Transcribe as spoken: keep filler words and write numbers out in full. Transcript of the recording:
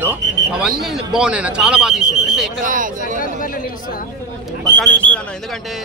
అవన్నీ బాగున్నాయి, చాలా బాగా తీశారు. అంటే ఎక్కడ పక్కా నిలుస్తుంది అన్న, ఎందుకంటే.